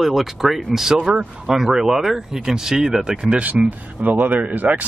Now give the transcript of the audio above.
It looks great in silver on gray leather. You can see that the condition of the leather is excellent.